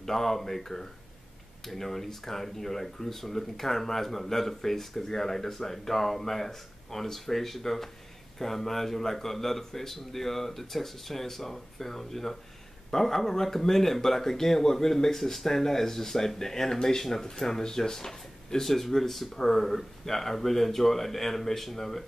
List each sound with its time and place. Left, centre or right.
0.0 s speech: centre